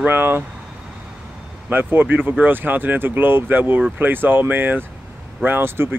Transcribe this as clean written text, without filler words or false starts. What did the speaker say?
Around my four beautiful girls' continental globes that will replace all man's round stupid.